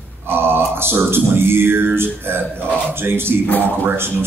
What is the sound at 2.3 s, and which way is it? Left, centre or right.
Speech, right.